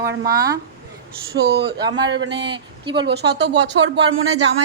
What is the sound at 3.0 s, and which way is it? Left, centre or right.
Speech, right.